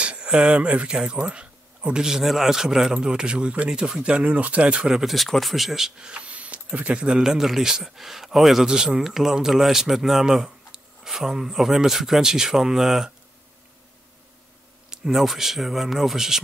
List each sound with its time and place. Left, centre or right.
0.0 s speech: right
2.0 s a man's voice: centre
4.8 s a man's voice: centre
14.9 s speech: centre